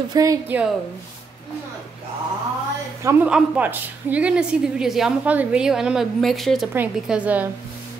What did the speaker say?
Prank, yo. Oh my god. I'm watch. You're gonna see the videos. Yeah, I'm gonna pause the video and I'm gonna make sure it's a prank because.